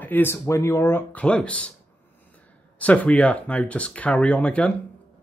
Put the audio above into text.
Is when you are up close. So if we now just carry on again.